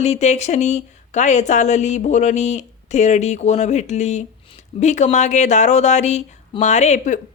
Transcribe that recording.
ते क्षणी, काय चालली बोलणी थेरडी कोण भेटली. भीक मागे दारोदारी मारे.